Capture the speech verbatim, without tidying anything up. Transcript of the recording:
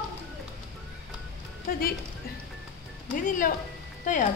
ད འདི འདི ནི ལ ད ཡ།